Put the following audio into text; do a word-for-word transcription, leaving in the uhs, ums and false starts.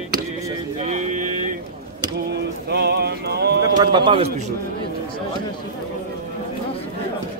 Βλέπω κάτι παπάδες πίσω.